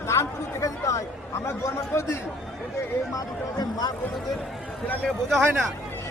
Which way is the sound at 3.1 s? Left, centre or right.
Left.